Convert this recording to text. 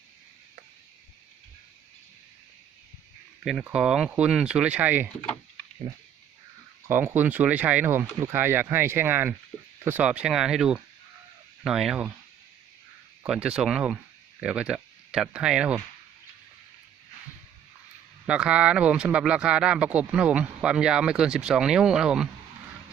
เป็นของคุณสุรชัย เห็นไหม ของคุณสุรชัยนะผม ลูกค้าอยากให้ใช้งานทดสอบใช้งานให้ดู หน่อยนะผม ก่อนจะส่งนะผม เดี๋ยวก็จะจัดให้นะผม ราคานะผมสำหรับราคาด้ามประกบนะผม ความยาวไม่เกิน 12 นิ้วนะผม